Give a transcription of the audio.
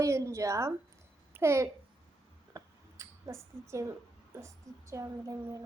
Oyuncağım. Nasıl diyeceğim bilemiyorum.